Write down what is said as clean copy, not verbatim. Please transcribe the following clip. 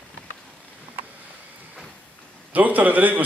Doktor Andrej.